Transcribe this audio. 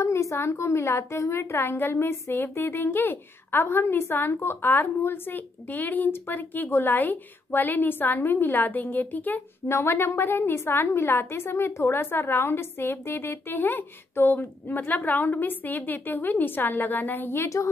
हम निशान को मिलाते हुए ट्रायंगल में शेप दे देंगे। अब हम निशान को आर्म होल से 1.5 इंच पर की गोलाई वाले निशान में मिला देंगे, ठीक है। 9वां नंबर है, निशान मिलाते समय थोड़ा सा राउंड शेप दे देते हैं, तो मतलब राउंड में शेप देते हुए निशान लगाना है। ये जो